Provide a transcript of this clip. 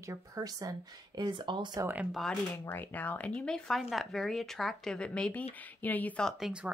Your person is also embodying right now, and you may find that very attractive. It may be, you know, you thought things were